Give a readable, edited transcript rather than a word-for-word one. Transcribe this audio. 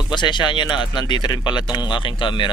Pagpasensyahan nyo na at nandito rin pala tong aking camera.